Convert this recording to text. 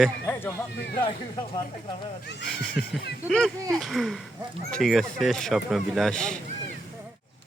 ঠিক আছে, স্বপ্ন বিলাস।